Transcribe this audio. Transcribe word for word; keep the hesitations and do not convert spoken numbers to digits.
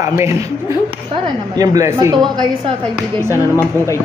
Amin. Para naman. Yung blessing. Matuwa kayo sa kaibigan niyo. Isa na naman pong kaibigan.